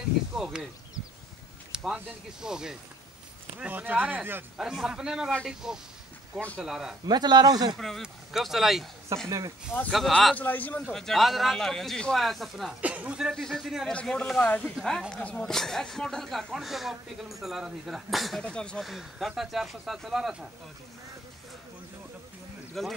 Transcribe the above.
किसको हो गए? 5 दिन किसको हो गए? सपने आ रहे हैं? अरे सपने में गाड़ी को कौन चला रहा है? मैं चला रहा हूँ सर। कब चलाई? सपने में। कब? चलाई जी मन तो। आज रात को किसको आया सपना? दूसरे तीसरे दिन एस मॉडल का आया जी। एक्स मॉडल का कौन से ऑप्टिकल में चला रहा था इधर? टाटा 407। टाटा 407 चला रहा था। गलती।